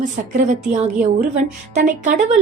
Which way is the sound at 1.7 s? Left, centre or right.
Right.